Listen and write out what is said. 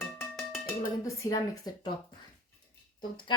এগুলো কিন্তু সিরামিক্সের টপ। তো।